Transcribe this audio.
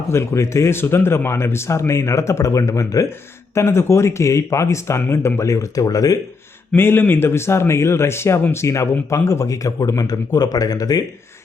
தாக்குதல் குறித்து சுதந்திரமான விசாரணை நடத்தப்பட வேண்டும் என்று தனது கோரிக்கையை பாகிஸ்தான் மீண்டும் வலியுறுத்தியுள்ளது. மேலும் இந்த விசாரணையில் ரஷ்யாவும் சீனாவும் பங்கு வகிக்கக்கூடும் என்றும் கூறப்படுகின்றது.